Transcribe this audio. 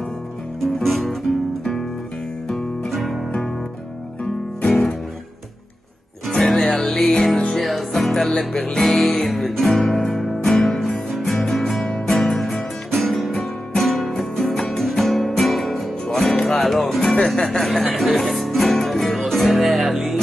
אני רוצה להלין שעזבת לברלין. שורה שלך, אלון. אני רוצה להלין.